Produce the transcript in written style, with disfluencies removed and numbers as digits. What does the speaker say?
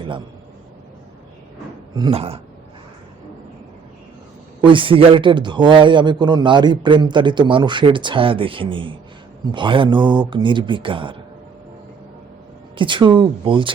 নিলাম। না, ওই সিগারেটের ধোঁয়ায় আমি কোনো নারী প্রেমতাড়িত মানুষের ছায়া দেখিনি। ভয়ানক নির্বিকার। কিছু বলছে।